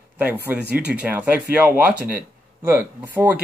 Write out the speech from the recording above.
Thankful for this YouTube channel. Thankful for y'all watching it. Look, before we